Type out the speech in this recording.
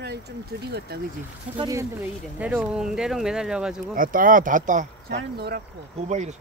좀 드리겠다, 그지? 색깔이 근데 왜 이래? 대롱대롱 매달려가지고. 아, 따, 다 따. 저는 노랗고. 호박이.